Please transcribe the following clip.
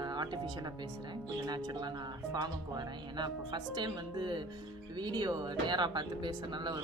ஆர்டிஃபிஷியலாக பேசுகிறேன், கொஞ்சம் நேச்சுரலாக நான் ஃபார்முக்கு வரேன். ஏன்னா இப்போ ஃபஸ்ட் டைம் வந்து வீடியோ நேராக பார்த்து பேசுறதுனால ஒரு